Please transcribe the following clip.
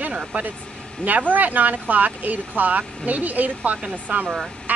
Dinner, but it's never at 9 o'clock, 8 o'clock, maybe 8 o'clock in the summer.